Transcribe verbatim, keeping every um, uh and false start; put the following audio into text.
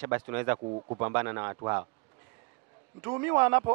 Basi tunaweza kupambana na watu hawa. Mtuhumiwa anapo.